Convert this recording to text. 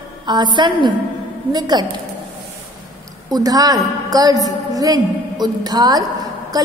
आसन्न, निकट। उधार, कर्ज, ऋण, उद्धार।